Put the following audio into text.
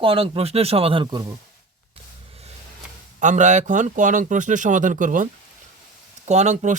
ক নং প্রশ্নের সমাধান করব। আমরা এখন ক নং প্রশ্নের সমাধান করব। ক নং।